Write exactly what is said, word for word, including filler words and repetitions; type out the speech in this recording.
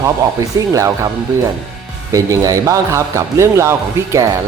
พร้อมออกไปซิ่งแล้วครับเพื่อนๆ เป็นยังไงบ้างครับกับเรื่องราวของพี่แก่